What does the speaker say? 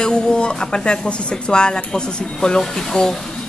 Hubo, aparte de acoso sexual, acoso psicológico.